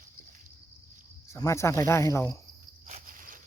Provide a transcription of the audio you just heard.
สามารถสร้างรายได้ให้เรา